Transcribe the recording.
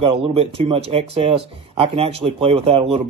Got a little bit too much excess. I can actually play with that a little bit.